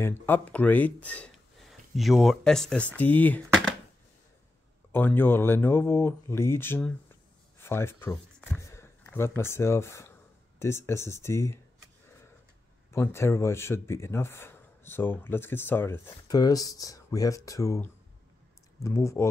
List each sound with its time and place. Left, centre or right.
0.0 s speech: centre
4.9 s speech: centre
12.9 s speech: centre